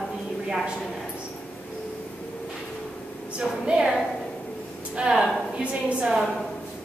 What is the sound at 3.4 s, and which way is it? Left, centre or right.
Speech, centre.